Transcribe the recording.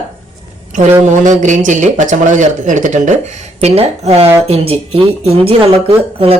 ഒരു 3 green chilli പച്ചമുളക് ചേർത്ത് എടുത്തിട്ടുണ്ട്. പിന്നെ ഇഞ്ചി. ഈ ഇഞ്ചി നമുക്ക്